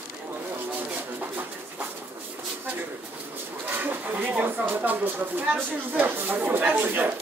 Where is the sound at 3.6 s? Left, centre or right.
Right.